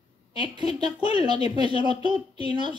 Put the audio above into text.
E che da quello dipesero tutti i nostri.